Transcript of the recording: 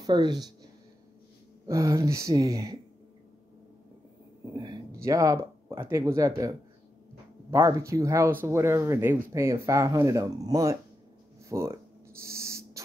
First, let me see, job, I think was at the barbecue house or whatever, and they was paying $500 a month for